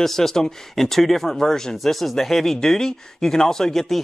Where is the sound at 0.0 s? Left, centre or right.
Centre.